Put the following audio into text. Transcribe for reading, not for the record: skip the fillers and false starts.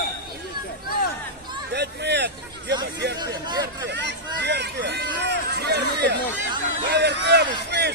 5 метрів. Где Артем? Где Артем? Где Артем? Где Артем? Дай Артему, швидше!